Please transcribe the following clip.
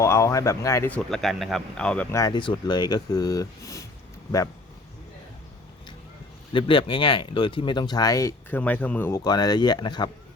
เอาให้แบบง่ายที่สุดละกันนะครับ เอาแบบง่ายที่สุดเลยก็คือ แบบ เรียบๆง่ายๆ โดยที่ไม่ต้องใช้เครื่องไม้เครื่องมืออุปกรณ์อะไรเยอะนะครับ